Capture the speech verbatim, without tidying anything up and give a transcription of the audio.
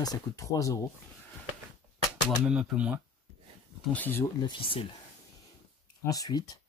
Ça, ça coûte trois euros, voire même un peu moins. Ton ciseau, de la ficelle. Ensuite,